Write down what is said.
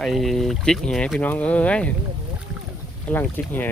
ไอ้จิกแหพี่น้องเอ้ย กำลังจิกแห